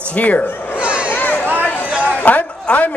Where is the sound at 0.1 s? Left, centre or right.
Left.